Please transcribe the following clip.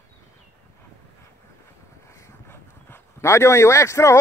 Nagyon jó, extra.